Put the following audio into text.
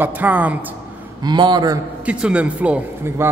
באטעמט, מאדערן, קוקטס אן דעם פלאר, קען איך.